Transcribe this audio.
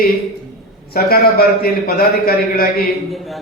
ಸಹಕಾರ ಭಾರತಿಯಲ್ಲಿ ಪದಾಧಿಕಾರಿಗಳಾಗಿ.